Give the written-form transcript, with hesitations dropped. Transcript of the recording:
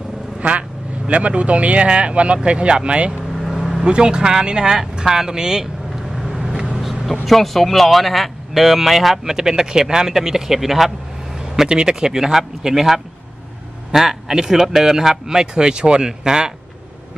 ฮะแล้วมาดูตรงนี้นะฮะว่าน็อตเคยขยับไหม ดูช่วงคานนี้นะฮะคานตรงนี้ ช่วงซุ้มล้อนะฮะเดิมไหมครับมันจะเป็นตะเข็บนะฮะมันจะมีตะเข็บอยู่นะครับ มันจะมีตะเข็บอยู่นะครับเห็นไหมครับ ฮะอันนี้คือรถเดิมนะครับไม่เคยชนนะฮะ